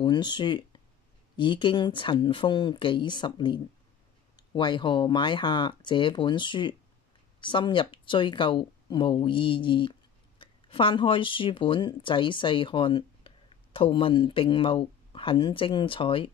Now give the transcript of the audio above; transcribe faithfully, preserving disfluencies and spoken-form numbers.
本書已經塵封幾十年，為何買下這本書？深入追究無意義。翻開書本仔細看，圖文並茂，很精彩。